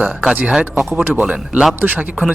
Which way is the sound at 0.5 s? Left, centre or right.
Centre.